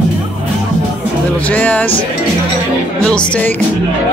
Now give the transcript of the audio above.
Little jazz, little steak.